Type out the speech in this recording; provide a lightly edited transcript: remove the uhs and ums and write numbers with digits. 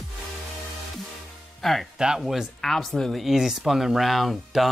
All right, that was absolutely easy. Spun them round, done.